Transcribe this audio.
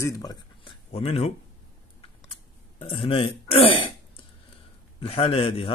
زيد برك. ومنه هنا الحالة هذه.